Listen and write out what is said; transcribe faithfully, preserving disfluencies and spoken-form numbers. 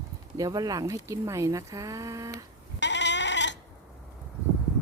เดี๋ยววันหลังให้กินใหม่นะคะ